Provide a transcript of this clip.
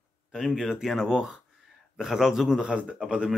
ארומגערעדט יענע וואך, די חזל זאגן דאך אז ביי די.